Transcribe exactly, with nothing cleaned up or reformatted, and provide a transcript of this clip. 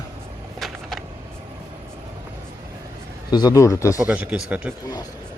To jest za duży, to jest... Pokaż, jaki jest haczyk.